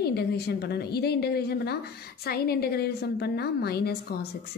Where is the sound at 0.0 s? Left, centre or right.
Left.